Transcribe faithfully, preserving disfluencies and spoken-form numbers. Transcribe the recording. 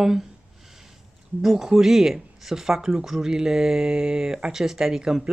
Bucurie să fac lucrurile acestea, adică îmi